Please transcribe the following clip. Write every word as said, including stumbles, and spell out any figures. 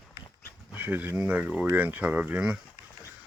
Dzisiaj z innego ujęcia robimy.